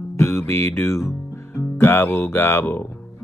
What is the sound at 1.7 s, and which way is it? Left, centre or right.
Speech, left.